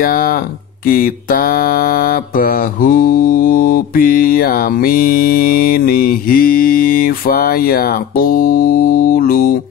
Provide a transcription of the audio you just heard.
Kitabahu biyaminihi fayaqulu.